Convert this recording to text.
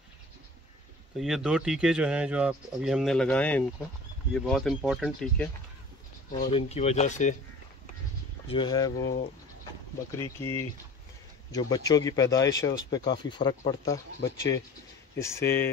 तो ये दो टीके जो हैं जो आप अभी हमने लगाए हैं इनको, ये बहुत इम्पोर्टेंट टीके और इनकी वजह से जो है वो बकरी की जो बच्चों की पैदाइश है उस पर काफ़ी फ़र्क पड़ता है। बच्चे इससे।